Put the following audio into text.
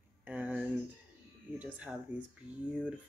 And you just have these beautiful